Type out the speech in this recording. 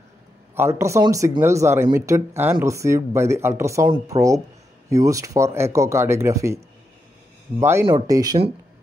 Ultrasound signals are emitted and received by the ultrasound probe used for echocardiography. By notation,